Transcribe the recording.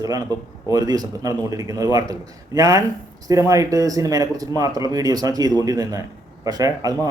ഇപ്പം ഓരോ ദിവസം നടന്നുകൊണ്ടിരിക്കുന്ന ഒരു വാർത്തകൾ. ഞാൻ സ്ഥിരമായിട്ട് സിനിമേനെ കുറിച്ചിട്ട് മാത്രമുള്ള വീഡിയോസാണ് ചെയ്തുകൊണ്ടിരുന്നത്. പക്ഷേ അത്.